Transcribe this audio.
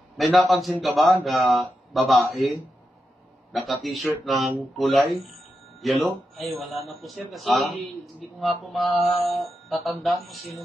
May napansin ka ba na babae naka-t-shirt ng kulay yellow? Ay, wala na po, sir. Kasi Ah? hindi ko nga po matatandaan kung sino.